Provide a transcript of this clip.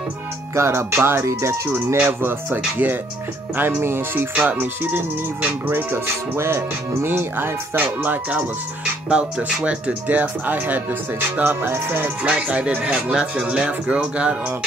Got a body that you'll never forget. I mean, she fucked me. She didn't even break a sweat. Me, I felt like I was about to sweat to death. I had to say stop. I felt like I didn't have nothing left. Girl got on.